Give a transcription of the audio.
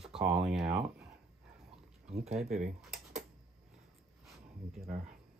Calling out. Okay, baby. Get our.